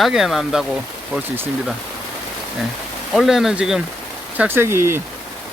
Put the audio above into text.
난다고 볼 수 있습니다. 예. 원래는 지금 착색이